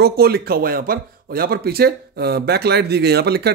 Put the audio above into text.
रोको लिखा हुआ है यहाँ पर, और यहाँ पर पीछे बैकलाइट दी गई, यहाँ पर लिखा है।